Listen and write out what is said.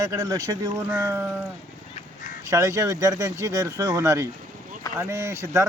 याकडे लक्ष देऊन शाळेच्या विद्यार्थ्यांची गैरसोय होणारी आणि सिद्धार्थ.